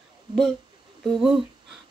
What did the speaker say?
Boo, boo, boo.